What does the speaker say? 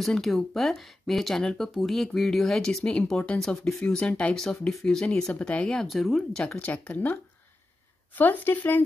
के ऊपर मेरे चैनल पर पूरी एक वीडियो है जिसमें importance of diffusion, types of diffusion ये सब बताया गया, आप ज़रूर जाकर चेक करना। First difference.